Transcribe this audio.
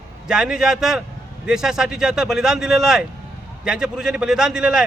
ज्यांनी ज्या तर देशासाठी ज्या तर बलिदान दिलेलं आहे, ज्यांच्या पूर्वजांनी बलिदान दिलेलं आहे.